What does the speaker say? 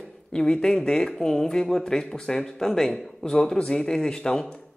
E o item D com 1,3% também. Os outros itens estão